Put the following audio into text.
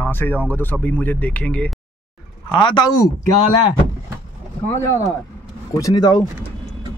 यहाँ से जाऊँगा तो सभी मुझे देखेंगे। हाँ ताऊ, क्या हाल है? कहाँ जा रहा है? कुछ नहीं ताऊ।